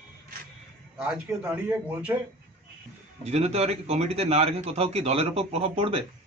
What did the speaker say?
আজকে দাঁড়িয়ে বলছে জিতেন্দ্র তিওয়ারিকে কমিটিতে না রেখে কোথাও কি দলের উপর প্রভাব পড়বে?